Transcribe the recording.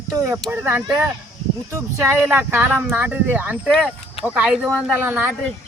ఎప్పటిదంటే కుతుబ్ షాహీల కాలం నాటిది. అంటే ఒక 500 నాటి.